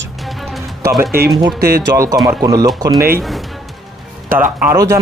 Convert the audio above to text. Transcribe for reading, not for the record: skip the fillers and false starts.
তবে এই মুহূর্তে জল কমার কোনো লক্ষণ নেই। তারা আরও।